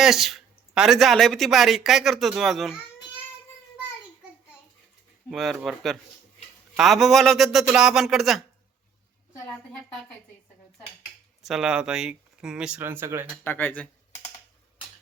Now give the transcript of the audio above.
यश, अरे झालंय ती बारीक, काय करतो तू अजून? बर बर कर. आबा बोलावतात ना तुला, आबांकडे जा. चला, आता ह्यात टाकायचंय सगळं, चला. चला, आता ही मिश्रण सगळं ह्यात टाकायचंय.